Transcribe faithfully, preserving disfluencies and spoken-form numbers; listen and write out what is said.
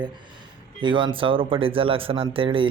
ಈಗ ಒಂದು ಸಾವಿರ ರೂಪಾಯಿ ಡೀಸೆಲ್ ಹಾಕ್ಸೋಣ ಅಂತೇಳಿ.